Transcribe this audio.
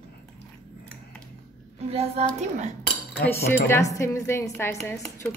Biraz daha atayım mı? Kaşığı biraz temizleyin isterseniz. Çok